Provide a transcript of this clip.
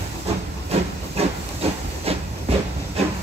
(no speech)